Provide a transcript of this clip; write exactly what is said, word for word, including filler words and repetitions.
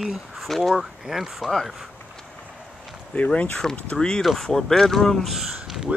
Four, and five. They range from three to four bedrooms with